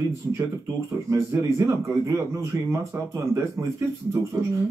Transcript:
34 tūkstoši. Mēs arī zinām, ka privāta medmašīna maksā aptuveni 10 līdz 15 tūkstoši.